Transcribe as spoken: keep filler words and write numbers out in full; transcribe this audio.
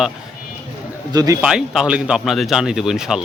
যদি পাই তাহলে কিন্তু আপনাদের জানিয়ে দেবো ইনশাল্লাহ।